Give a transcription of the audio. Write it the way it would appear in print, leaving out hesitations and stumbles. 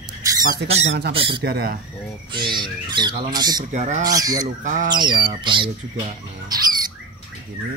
Pastikan jangan sampai berdarah. Oke. Itu kalau nanti berdarah dia luka ya bahaya juga. Nah, begini.